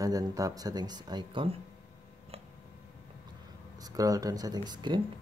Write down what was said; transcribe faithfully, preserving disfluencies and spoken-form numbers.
And then tap settings icon. Scroll down settings screen.